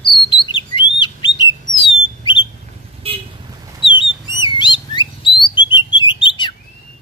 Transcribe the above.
(no speech)